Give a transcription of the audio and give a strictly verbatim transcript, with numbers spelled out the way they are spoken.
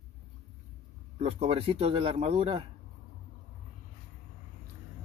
Los cobrecitos de la armadura.